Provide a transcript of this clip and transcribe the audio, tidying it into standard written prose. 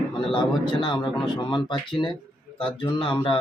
মানে লাভ হচ্ছে না, আমরা কোনো সম্মান পাচ্ছি না। তার জন্য আমরা।